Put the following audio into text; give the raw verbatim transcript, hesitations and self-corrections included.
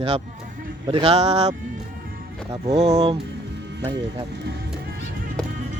ครับ สวัสดีครับ ครับผม นางเอกครับ